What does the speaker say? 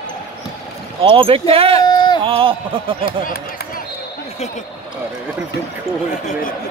Oh, big cat! Oh. Oh, it would have been cool if he made it.